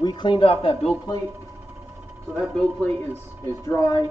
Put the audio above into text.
We cleaned off that build plate. So that build plate is dry.